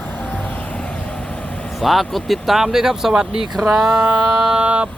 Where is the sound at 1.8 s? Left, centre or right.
Centre.